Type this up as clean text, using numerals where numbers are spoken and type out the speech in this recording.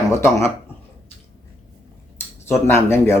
บ่ต้องครับ สดน้ำอย่างเดียว